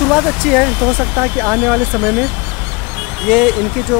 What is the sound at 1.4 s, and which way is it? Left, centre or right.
Speech, centre.